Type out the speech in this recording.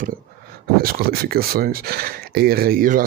As qualificações é a raiz. Eu já